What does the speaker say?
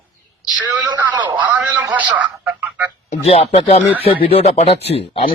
সে হইলো কালো আর আমি হলাম ফর্সা। যে আপনাকে আমি সেই ভিডিওটা পাঠাচ্ছি, আমি।